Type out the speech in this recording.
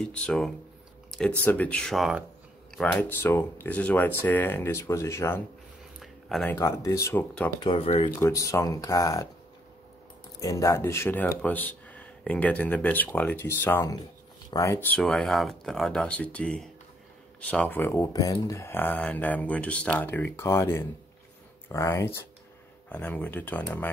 So it's a bit short, right? So this is why it's here in this position, and I got this hooked up to a very good sound card, in that this should help us in getting the best quality sound, right? So I have the Audacity software opened and I'm going to start a recording, right? And I'm going to turn the